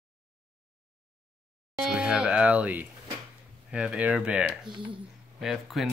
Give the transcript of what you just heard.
So we have Allie, we have Air Bear, we have Quinn.